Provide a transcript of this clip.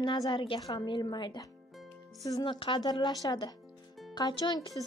Nazariga ham ilmaydi. Sizni qadrlashadi. Qachonki siz.